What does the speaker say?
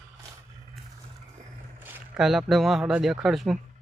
કાલે આપણે વાહડા દેખાડશું.